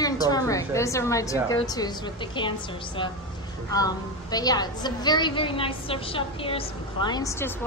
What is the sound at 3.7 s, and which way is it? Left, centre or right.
A woman's voice, centre.